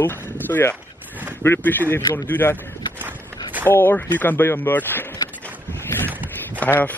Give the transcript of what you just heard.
So yeah, really appreciate it if you're going to do that. Or you can buy my merch. I have